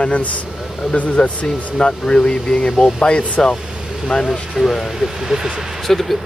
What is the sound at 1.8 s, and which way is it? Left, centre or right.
Speech, left.